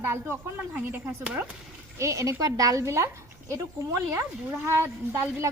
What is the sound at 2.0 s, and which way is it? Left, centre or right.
Speech, right.